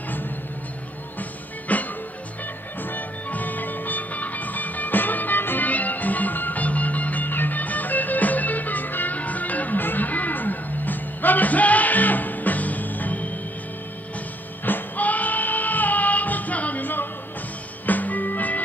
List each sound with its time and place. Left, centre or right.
1.7 s music: left
14.6 s music: left